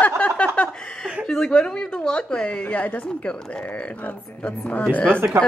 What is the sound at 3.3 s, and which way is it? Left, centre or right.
Speech, centre.